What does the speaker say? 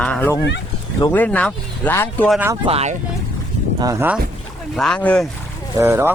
ลงเล่นน้ำล้างตัวน้ำฝาย ฮะ ล้างเลย เออระวัง